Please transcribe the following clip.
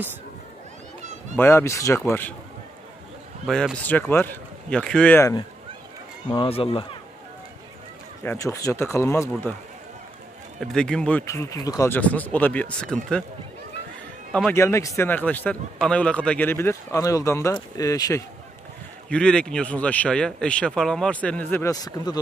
Bayağı bir sıcak var. Bayağı bir sıcak var. Yakıyor yani. Maazallah. Yani çok sıcakta kalınmaz burada. Bir de gün boyu tuzlu tuzlu kalacaksınız. O da bir sıkıntı. Ama gelmek isteyen arkadaşlar ana yola kadar gelebilir. Ana yoldan da yürüyerek iniyorsunuz aşağıya. Eşya falan varsa elinizde biraz sıkıntı da.